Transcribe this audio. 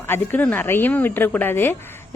அதுக்குன்னு நிறையவும் விட்டுறக்கூடாது.